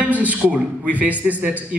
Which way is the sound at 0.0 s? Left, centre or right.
Right.